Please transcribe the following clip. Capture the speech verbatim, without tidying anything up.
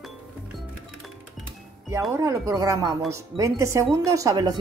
Y ahora lo programamos veinte segundos a velocidad.